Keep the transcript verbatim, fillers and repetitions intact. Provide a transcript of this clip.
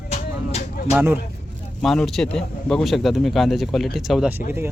मानूर. मानूरचे ते. बघू शकता तुम्ही कांद्याची क्वालिटी. चौदाशे किती?